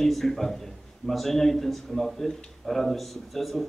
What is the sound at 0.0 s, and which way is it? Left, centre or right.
A man's voice, centre.